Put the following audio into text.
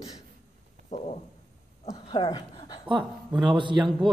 For her? Oh, when I was a young boy.